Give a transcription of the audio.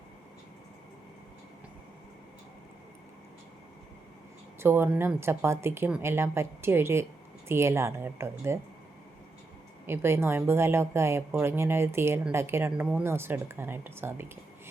ചോറിനും ചപ്പാത്തിക്കും എല്ലാം പറ്റിയൊരു തീയലാണ് കേട്ടോ ഇത്. ഇപ്പോൾ ഈ നോയമ്പ് കാലമൊക്കെ ആയപ്പോൾ ഇങ്ങനെ ഒരു തീയലുണ്ടാക്കി 2-3 ദിവസം എടുക്കാനായിട്ട് സാധിക്കും.